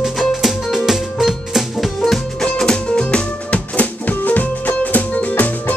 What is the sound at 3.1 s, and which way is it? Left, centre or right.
Music, left.